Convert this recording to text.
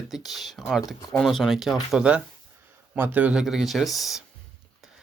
Ettik. Artık ondan sonraki haftada madde ve özelliklere geçeriz.